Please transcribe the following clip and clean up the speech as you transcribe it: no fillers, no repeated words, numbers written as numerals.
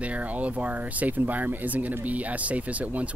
There, all of our safe environment isn't going to be as safe as it once